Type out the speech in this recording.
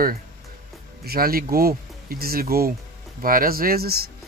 Já ligou e desligou várias vezes.